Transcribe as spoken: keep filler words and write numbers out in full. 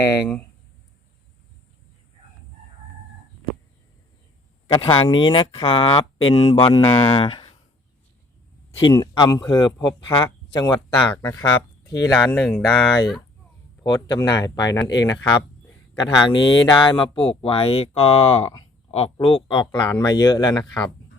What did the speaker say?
ง กระถางนี้นะครับเป็นบอนนา ถิ่นอำเภอพบพระจังหวัดตากนะครับ ที่ร้านหนึ่งได้ โพสต์จำหน่ายไปนั่นเองนะครับ กระถางนี้ได้มาปลูกไว้ก็ ออกลูกออกหลานมาเยอะแล้วนะครับ